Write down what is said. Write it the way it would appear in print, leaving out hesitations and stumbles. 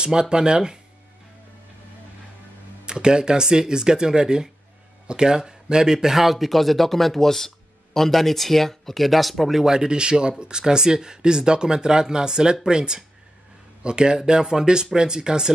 SmartPanel. Okay, you can see it's getting ready. Okay, maybe perhaps because the document was underneath here. Okay, that's probably why it didn't show up. You can see this is document right now. Select print. Okay, then from this print you can select.